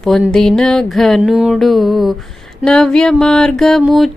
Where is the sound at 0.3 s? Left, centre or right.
Centre.